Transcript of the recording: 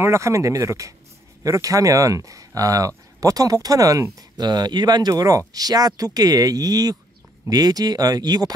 몰락 하면 됩니다. 이렇게 하면 보통 복토는 일반적으로 씨앗 두께의 2 내지 2 곱하기.